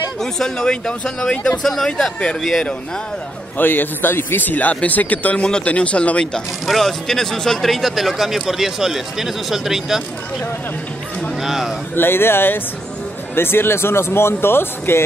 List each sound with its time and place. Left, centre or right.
0.2 s speech: centre
1.6 s speech: centre
3.5 s speech: left
6.6 s speech: centre
11.4 s speech: centre
11.9 s speech: left